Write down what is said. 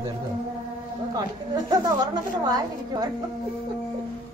ഒരെണ്ണത്തിന്റെ വായിലിരിക്കും ഒരെണ്ണം.